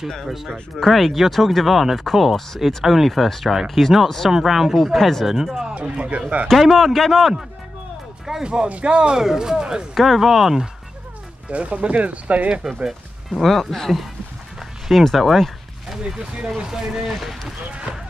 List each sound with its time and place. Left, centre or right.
0.8 s speech: centre
2.8 s speech: centre
5.2 s speech: centre
5.7 s speech: right
6.6 s speech: centre
8.6 s speech: right
9.2 s speech: centre
9.9 s speech: centre
11.5 s speech: right
13.3 s speech: centre
14.6 s a sound: centre
16.4 s speech: centre
17.0 s speech: centre